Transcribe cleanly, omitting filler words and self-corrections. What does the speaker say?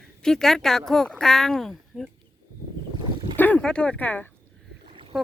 พิกัดกะโคกกลาง ขอโทษค่ะ